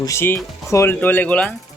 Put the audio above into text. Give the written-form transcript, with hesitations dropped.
ভুসি, খোল টোল এগুলা।